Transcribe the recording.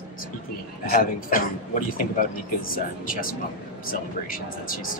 Speaking of having fun, what do you think about Nika's chest bump celebrations that she's